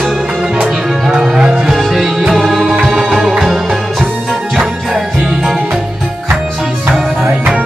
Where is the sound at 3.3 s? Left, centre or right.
Centre.